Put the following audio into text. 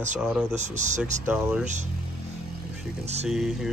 Auto. This was $6. If you can see here.